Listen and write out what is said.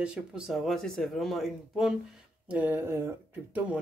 Pour savoir si c'est vraiment une bonne crypto-monnaie.